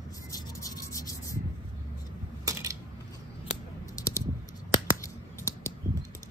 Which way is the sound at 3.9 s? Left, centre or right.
Centre.